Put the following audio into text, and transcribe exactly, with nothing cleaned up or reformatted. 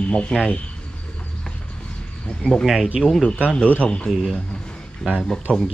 Một ngày một ngày chỉ uống được có nửa thùng thì là một thùng.